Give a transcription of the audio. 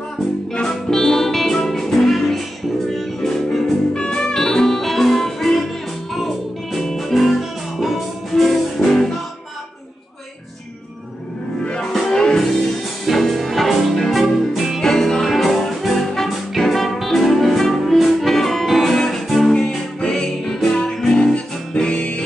Rockin', trying to get rhythm and blues. Well, I grabbed me a pole, down to the hole, and kicked off my blue suede shoes. I'm going drifting. Yes, I'm going drifting. Well, the drift can't wait, got a grant just to pay.